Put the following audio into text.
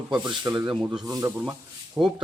পরিষ্কার লাগছে মধুসূদন দেববর্মা খুব।